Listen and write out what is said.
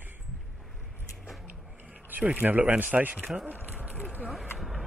Sure, you can have a look around the station, can't we?